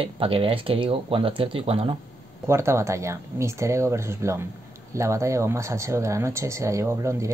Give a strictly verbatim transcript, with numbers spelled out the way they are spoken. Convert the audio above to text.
Para que veáis que digo cuando acierto y cuando no. Cuarta batalla, míster Ego versus Blon. La batalla con más salseo de la noche se la llevó Blon.